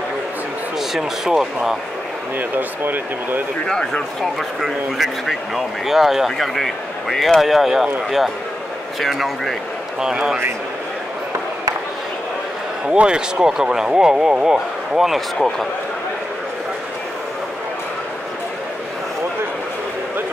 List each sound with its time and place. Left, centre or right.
0.7 s speech: centre
2.3 s speech: right
3.6 s speech: centre
4.2 s speech: centre
9.9 s speech: centre
12.8 s speech: centre